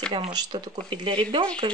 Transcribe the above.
Себя может что-то купить для ребенка.